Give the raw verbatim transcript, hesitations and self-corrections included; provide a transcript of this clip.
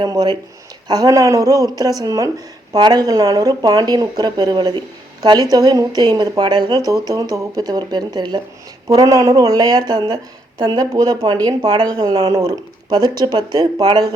பொறை. அகநானூறு உருத்திரசன்மன், பாடல்கள் நானூறு, பாண்டியன் உக்கிர பெருவழுதி. கலித்தொகை நூற்றி ஐம்பது பாடல்கள், தொகுத்தவரும் தொகுப்பித்தவர் பேரும் தெரியல. புறநானூறு ஒல்லையார் தந்த தந்த பூதப்பாண்டியன், பாடல்கள் நானூறு. பதிற்று பத்து பாடல்கள்.